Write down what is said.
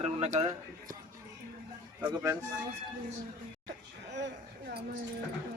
ఉన్నాయి కదా. Okay friends.